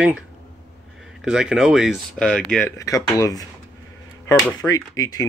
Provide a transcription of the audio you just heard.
Because I can always get a couple of Harbor Freight 18